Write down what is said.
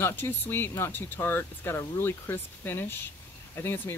Not too sweet, not too tart. It's got a really crisp finish. I think it's gonna be